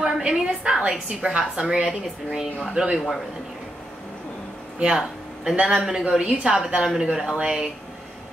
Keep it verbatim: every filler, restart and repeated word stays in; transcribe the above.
Warm. I mean, it's not like super hot summery. I think it's been raining a lot, but it'll be warmer than here. Yeah. And then I'm gonna go to Utah, but then I'm gonna go to L A.